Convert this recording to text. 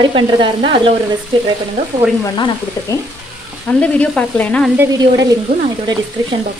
பண்ணுறதா இருந்தால் அதில் ஒரு ரெசிபி ட்ரை பண்ணுங்கள். 4 in 1 நான் கொடுத்துருக்கேன். அந்த வீடியோ பார்க்கலன்னா அந்த வீடியோட லிங்கும் நான் இதோட டிஸ்கிரிப்ஷன் பாக்ஸ்.